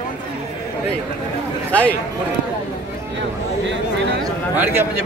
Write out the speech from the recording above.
వాడికి.